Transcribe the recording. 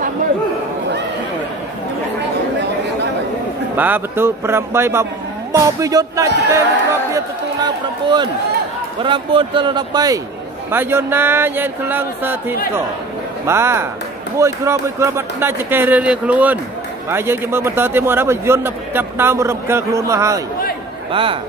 បាទ បន្ទុ8 បាទ បបពីយុទ្ធដាច់គេមួយគ្រាប់ទៀត បន្ទុឡើង9 9ទៅ13។ បាទ យន្តណាញ៉ែនខ្លាំងសើធីនក បាទ មួយគ្រាប់មួយគ្រាប់ បាត់ដាច់ចកេះរៀងៗខ្លួន។ បាទ យើងจะមើលបន្តទៀតមកណា បើយន្តចាប់ដើមរំកិលខ្លួនមកហើយ បាទ។